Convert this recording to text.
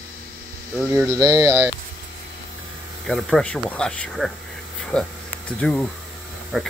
Earlier today, I got a pressure washer to do our.